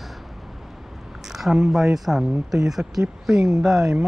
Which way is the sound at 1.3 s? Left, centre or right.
Centre.